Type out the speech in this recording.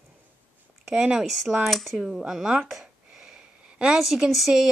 Okay, now we slide to unlock. And as you can see,